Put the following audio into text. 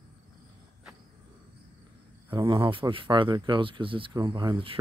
I don't know how much farther it goes because it's going behind the tree.